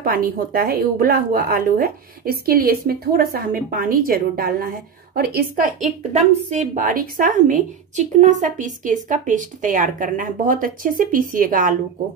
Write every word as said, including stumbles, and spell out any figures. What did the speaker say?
पानी होता है, ये उबला हुआ आलू है, इसके लिए इसमें थोड़ा सा हमें पानी जरूर डालना है। और इसका एकदम से बारीक सा हमें चिकना सा पीस के इसका पेस्ट तैयार करना है। बहुत अच्छे से पीसिएगा आलू को।